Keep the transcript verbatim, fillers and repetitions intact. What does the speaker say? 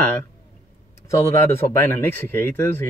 Maar ze hadden daar dus al bijna niks gegeten. Ze